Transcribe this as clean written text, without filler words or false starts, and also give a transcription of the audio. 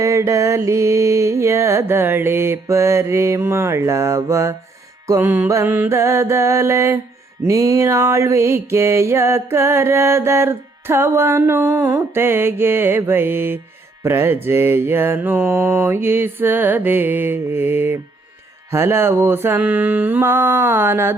ಎಡಲಿಯದಳಿ ಪರಿಮಳವ ಕೊಂಬಂದದಲೆ ನೀನಾಳ್ವಿಕೆಯ ಕರದರ್ಥವನು ತೆಗೆವೈ ಪ್ರಜೆಯ ನೋಯಿಸದೆ. ಹಲವು ಸನ್ಮಾನ.